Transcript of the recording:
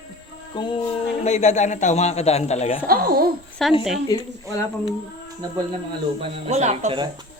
Kung may dadaan na tao, makakadaan talaga. Oo. Saan te? Eh, wala pang nabol na mga lupa na Wala pa po.